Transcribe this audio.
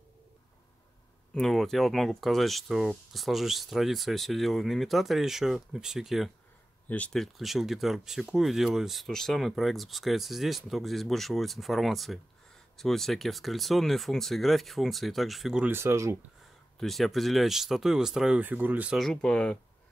Ну вот, я вот могу показать, что по сложившейся традиции я все делаю на имитаторе еще, на писюке. Я сейчас переключил гитару к писюку и делаю все то же самое. Проект запускается здесь, но только здесь больше вводится информации. Вводятся всякие авторелляционные функции, графики функции и также фигуру Лиссажу. То есть я определяю частоту и выстраиваю фигуру Лиссажу по